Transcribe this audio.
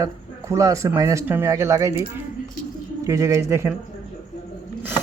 খোলা আছে, মাইনাসটা আমি আগে লাগাই দিই। তো এই যে গাইজ দেখেন।